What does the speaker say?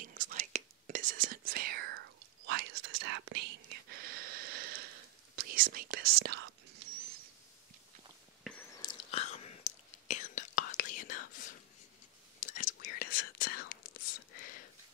Things like, this isn't fair. Why is this happening? Please make this stop. And oddly enough, as weird as it sounds,